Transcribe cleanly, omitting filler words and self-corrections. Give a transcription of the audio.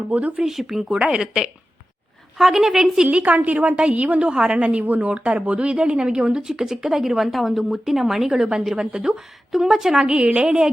Free shipping ಕೂಡ ಇರುತ್ತೆ. ಹಾಗೆಯೇ ಫ್ರೆಂಡ್ಸ್, ಇಲ್ಲಿ ಕಾಣ್ತಿರುವಂತಹ ಈ ಒಂದು ಹಾರನ ನೀವು ನೋಡ್ತಾ ಇರ್ಬೋದು. ಇದರಲ್ಲಿ ನಮಗೆ ಒಂದು ಚಿಕ್ಕ ಚಿಕ್ಕದಾಗಿರುವಂತಹ ಒಂದು ಮುತ್ತಿನ ಮಣಿಗಳು ಬಂದಿರುವಂತದ್ದು. ತುಂಬಾ ಚೆನ್ನಾಗಿ ಎಳೆ ಎಳೆಯಾಗಿ.